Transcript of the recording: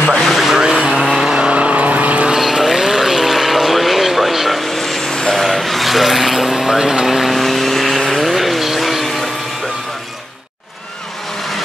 Back of the grid, which is racer, and made 60 best lap.